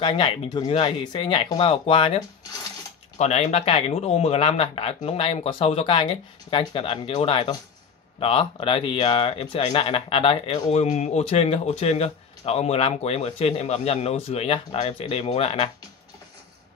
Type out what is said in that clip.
Các anh nhảy bình thường như này thì sẽ nhảy không bao giờ qua nhé. Còn đây em đã cài cái nút OM5 này, đã lúc nãy em có sâu cho các anh ấy, các anh chỉ cần ấn cái ô này thôi. Đó, ở đây thì em sẽ đánh lại này. À đây, ô trên cơ, ô trên cơ. Đó, ô M5 của em ở trên, em ấn nhầm ô dưới nhá. Đây em sẽ demo lại này.